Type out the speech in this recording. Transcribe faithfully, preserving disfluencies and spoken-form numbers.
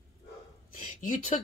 You took